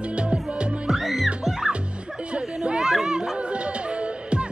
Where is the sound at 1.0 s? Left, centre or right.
Centre.